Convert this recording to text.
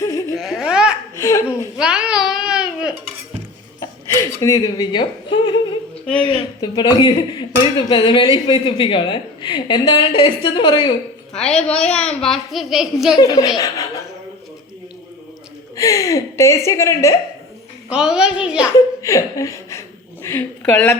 നീ തുപ്പിക്കോ. തുപ്പണമെങ്കിൽ നീ തുപ്പരുത്, വെളിയിൽ പോയി തുപ്പിക്കോളെ. എന്താണ് ടേസ്റ്റ് എന്ന് പറയൂ. ടേസ്റ്റ് എങ്ങനെയുണ്ട്? കൊള്ളില്ല. കൊള്ള.